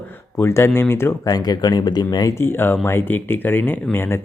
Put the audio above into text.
ભૂલતા જ નહીં મિત્રો, કારણ કે ઘણી બધી માહિતી એકઠી કરીને મહેનત.